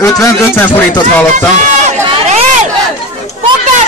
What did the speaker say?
50 forintot hallottam.